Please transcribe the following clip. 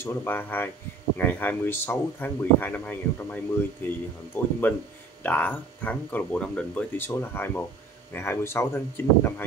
Số là 3-2. Ngày 26 tháng 12 năm 2020 thì Thành phố Hồ Chí Minh đã thắng câu lạc bộ Nam Định với tỷ số là 2-1. Ngày 26 tháng 9 năm.